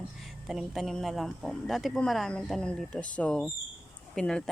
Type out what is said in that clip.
Tanim-tanim na lang po. Dati po maraming tanim dito, so pinalitan.